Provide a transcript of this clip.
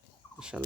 ইনশাল্লাহ।